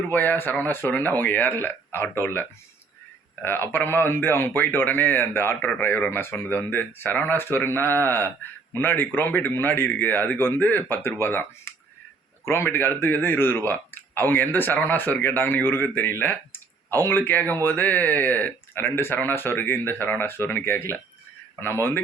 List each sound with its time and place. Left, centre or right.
0.1 s a man's voice: left
6.1 s a man's voice: left